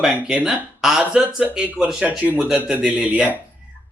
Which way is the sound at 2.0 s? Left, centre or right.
Right.